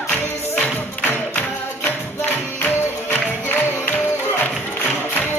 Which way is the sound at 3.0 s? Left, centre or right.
Left.